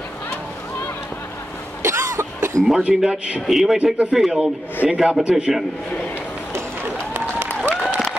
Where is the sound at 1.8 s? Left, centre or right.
Right.